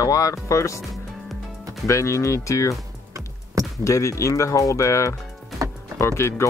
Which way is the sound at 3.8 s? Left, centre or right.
Left.